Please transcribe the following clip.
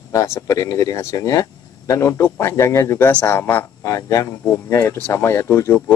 Nah, seperti ini jadi hasilnya. Dan untuk panjangnya juga sama, panjang boomnya itu sama ya, 70